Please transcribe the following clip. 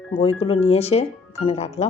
বইগুলো নিয়ে এসে ওখানে রাখলাম।